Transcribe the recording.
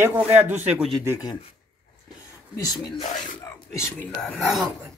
एक हो गया, दूसरे को जी देखें। बिस्मिल्लाह बिस्मिल्लाह।